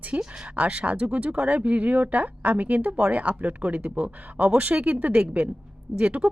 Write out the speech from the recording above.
আর সাজুগুজু করার ভিডিওটা আমি কিন্তু পরে আপলোড করে দিব, অবশ্যই কিন্তু দেখবেন। যেটুকু।